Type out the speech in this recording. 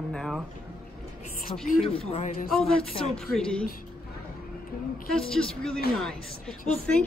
Now. So beautiful. Cute, right? Isn't Oh, that's so pretty. That's just really nice. Well, thank